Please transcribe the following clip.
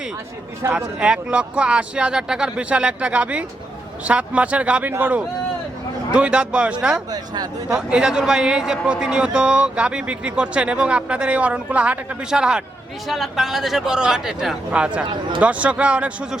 আচ্ছা, 1,80,000 টাকার বিশাল একটা গাভী, 7 মাসের গাভীন গরু, 2 দাঁত বয়স না? তো এজাজুল ভাই, এই যে প্রতিনিয়ত গাভী বিক্রি করছেন এবং আপনাদের এই অরণখোলা হাট একটা বিশাল হাট, বিশাল হাট, বাংলাদেশের বড় হাট এটা। আচ্ছা, দর্শকরা অনেক সুযোগ।